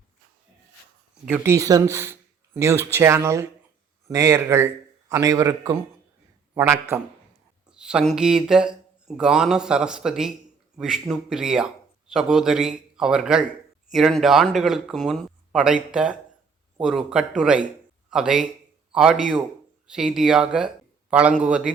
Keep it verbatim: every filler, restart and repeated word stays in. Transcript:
ஜுட்டிசன்ஸ் news channel நேயர்கள் அனைவருக்கும் வணக்கம். சங்கீத கான சரஸ்வதி விஷ்ணு பிரியா சகோதரி அவர்கள் இரண்டு ஆண்டுகளுக்கு முன் படைத்த ஒரு கட்டுரை, அதை ஆடியோ செய்தியாக வழங்குவதில்.